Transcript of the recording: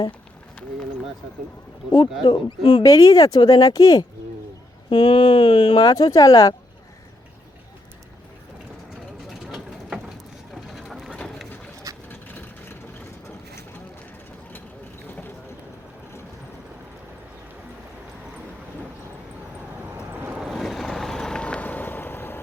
বেরিয়ে যাচ্ছে বোধহয় নাকি? মাছও চালাক।